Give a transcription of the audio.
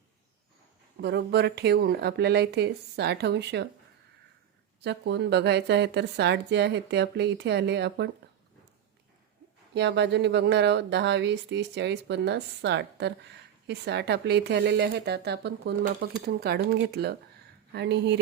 बरोबर ठेवून आपल्याला इथे 60 अंशचा कोन बघायचा आहे. तर 60 जे आहे ते आपले इथे आले. आपण या बाजूने बघणार आहोत 10, 20, 30, 40, 50, 60. तर हे 60 आपले इथे आलेले आहेत. आता आपण कोनमापक इथून काढून घेतलं आणि ही.